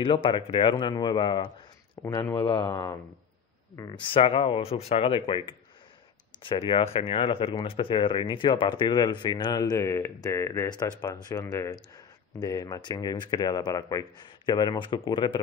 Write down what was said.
Hilo para crear una nueva saga o subsaga de Quake. Sería genial hacer como una especie de reinicio a partir del final de esta expansión de Machine Games creada para Quake. Ya veremos qué ocurre, pero